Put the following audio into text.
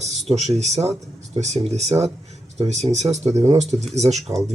160, 170, 180, 190 зашкал.